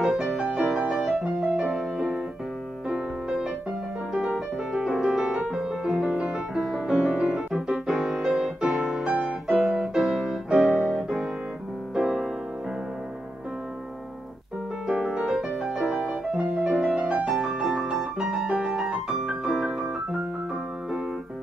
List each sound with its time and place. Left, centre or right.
0.0 s music: centre
14.9 s piano: centre
16.3 s music: right
16.6 s music: centre
18.8 s piano: centre